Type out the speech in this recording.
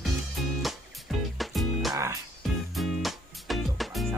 Sobrang